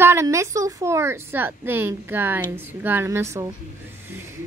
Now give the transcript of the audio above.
Got a missile for something, guys. We got a missile.